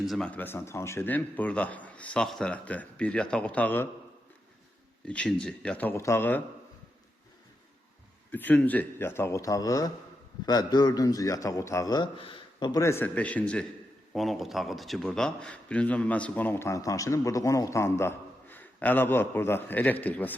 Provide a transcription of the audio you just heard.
İkinci mərtəbəsinə tanış edim. Burada sağ tərəfdə bir yataq otağı, ikinci yataq otağı, üçüncü yataq otağı və dördüncü yataq otağı və bura isə beşinci qonaq otağıdır ki, burada. Birinci növbə mən sizə qonaq otağını tanış edim. Burada qonaq otağında əlavə olaraq burada elektrik və